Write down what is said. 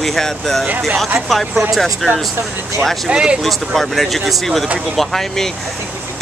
We had the Occupy protesters clashing with the police department. As you can see with the people behind me.